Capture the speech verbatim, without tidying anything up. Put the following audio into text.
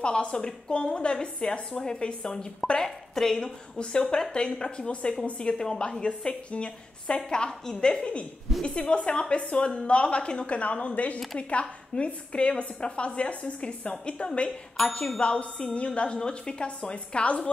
Falar sobre como deve ser a sua refeição de pré-treino, o seu pré-treino para que você consiga ter uma barriga sequinha, secar e definir. E se você é uma pessoa nova aqui no canal, não deixe de clicar no inscreva-se para fazer a sua inscrição e também ativar o sininho das notificações, caso